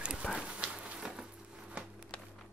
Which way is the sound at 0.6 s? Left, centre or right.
Centre.